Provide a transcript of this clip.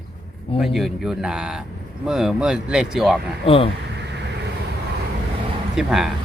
มายืนอยู่หน้าเมื่อเลขสิออกนะ เออ 15